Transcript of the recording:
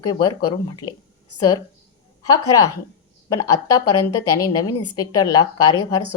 वर करून म्हटले, सर, हा खरा आहे, पण आत्तापर्यंत त्याने नवीन इन्स्पेक्टरला कार्यभार.